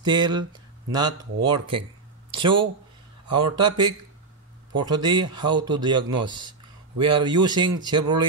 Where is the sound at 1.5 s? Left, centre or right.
Right.